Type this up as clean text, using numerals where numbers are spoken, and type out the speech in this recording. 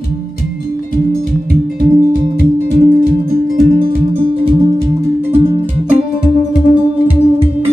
(no speech)